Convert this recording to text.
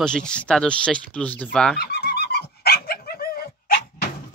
Tworzyć stado 6 plus 2.